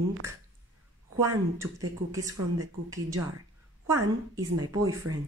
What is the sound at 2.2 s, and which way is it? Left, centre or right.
Speech, right.